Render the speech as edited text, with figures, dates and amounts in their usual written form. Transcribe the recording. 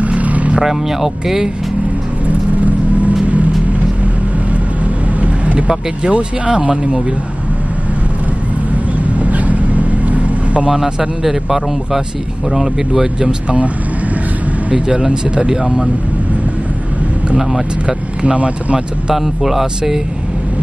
Remnya oke. Dipakai jauh sih aman nih mobil. Pemanasan dari Parung Bekasi kurang lebih 2,5 jam. Di jalan sih tadi aman. Kena macet-macetan, full AC.